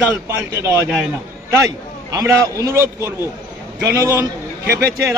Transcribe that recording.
পাল্টে দেওয়া যায় না। তাই আমরা অনুরোধ করব, জনগণ খেপেছে।